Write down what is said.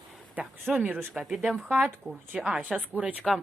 Так, що, Мірушка, підемо в хатку? Чи, а, зараз курочкам.